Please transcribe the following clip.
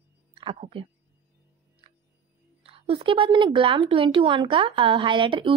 आँखों के। उसके बाद मैंने ग्लाम 21 का हाइलाइटर यूज।